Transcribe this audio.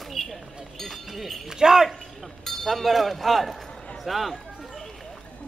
चाट सम बरोबर धार. सम.